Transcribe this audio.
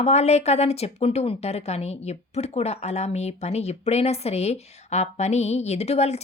వాళ్ళే కదా అని చెప్పుకుంటూ ఉంటారు. కానీ ఎప్పుడు కూడా అలా మీ పని ఎప్పుడైనా సరే ఆ పని ఎదుటి వాళ్ళకి.